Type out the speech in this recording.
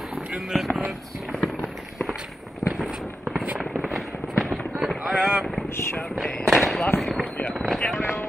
Under ett minutt. Ja. Champagne. Yeah.